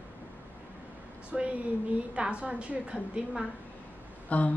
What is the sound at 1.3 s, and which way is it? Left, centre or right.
A woman's voice, right.